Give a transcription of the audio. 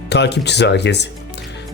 Takip çizelgesi.